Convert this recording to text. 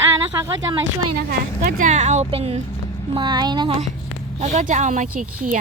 อานะคะก็จะมาช่วยนะคะ ก็จะเอาเป็นไม้นะคะ แล้วก็จะเอามาเขี่ย